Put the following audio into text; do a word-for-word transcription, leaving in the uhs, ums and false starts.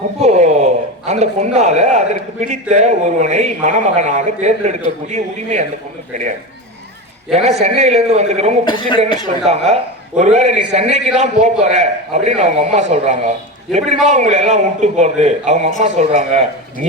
அப்போ அந்த பொண்ணால அதற்கு பிடித்த ஒருவனை மணமகனாக தேர்ந்தெடுக்கக்கூடிய உரிமை அந்த பொண்ணுக்கு கிடையாது. ஏன்னா சென்னையில இருந்து வந்துக்கிறவங்க புடிச்சிட்டேன்னு சொல்லிட்டாங்க. ஒருவேளை நீ சென்னைக்கு தான் போக போற அப்படின்னு அவங்க அம்மா சொல்றாங்க. எப்படிமா உங்களை எல்லாம் விட்டு போறது? அவங்க அம்மா சொல்றாங்க. நீ.